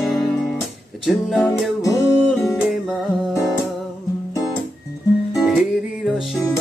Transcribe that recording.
ကျွန်တော်မျက်ဝန်းထဲမှာ ဟေဒီတော့ရှိ။